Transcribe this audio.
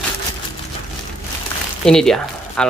Ini dia.